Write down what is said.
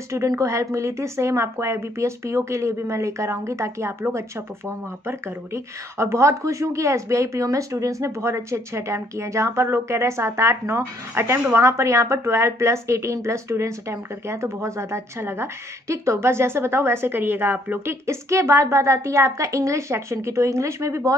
Student को help मिली थी, same आपको IBPS PO के लिए भी मैं लेकर आऊँगी ताकि आप लोग अच्छा परफॉर्म वहाँ पर करो, ठीक। और बहुत खुश हूँ कि SBI PO में स्टूडेंट्स ने बहुत अच्छे अच्छे अटैम्प्ट किए हैं। जहाँ पर लोग कह रहे हैं 7, 8, 9 अटैम्प्ट, वहाँ पर यहाँ पर 12 plus 18 plus students attempt करके आए, तो बहुत ज़्यादा अच्छा लगा, ठीक। तो बस जैसे बताओ वैसे करिएगा आप लोग, ठीक। इसके बाद बात आती है आपका इंग्लिश सेक्शन की। तो इंग्लिश में भी बहुत